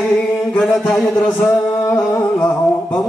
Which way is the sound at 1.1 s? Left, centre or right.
Centre.